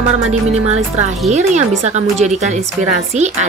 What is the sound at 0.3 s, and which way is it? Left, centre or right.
Music, centre.